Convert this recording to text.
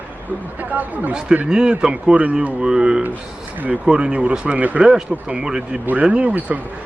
Стерні, там, коренів рослинних решток, там, може і бур'янів, і так.